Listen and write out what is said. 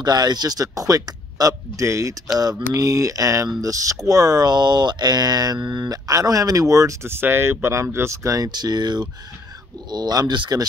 Guys, just a quick update of me and the squirrel, and I don't have any words to say, but I'm just going to